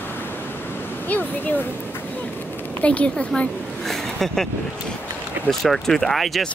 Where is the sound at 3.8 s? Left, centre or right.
Centre.